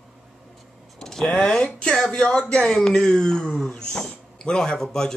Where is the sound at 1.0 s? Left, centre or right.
Centre.